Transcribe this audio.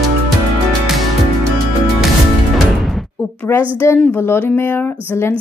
U President Volodymyr Zelensky.